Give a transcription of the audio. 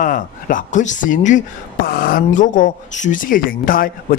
嗱，佢善於扮嗰個樹枝嘅形態，或